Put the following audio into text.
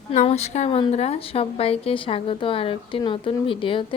নমস্কার বন্ধুরা, সবাইকে স্বাগত আর একটি নতুন ভিডিওতে।